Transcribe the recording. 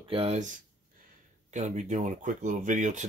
Guys, gonna be doing a quick little video today.